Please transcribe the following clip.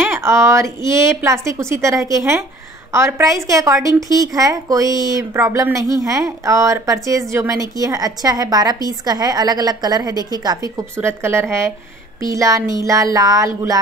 और ये प्लास्टिक उसी तरह के हैं और प्राइस के अकॉर्डिंग ठीक है, कोई प्रॉब्लम नहीं है। और परचेज़ जो मैंने किया है अच्छा है, 12 पीस का है, अलग अलग कलर है। देखिए काफ़ी खूबसूरत कलर है, पीला, नीला, लाल, गुलाबी।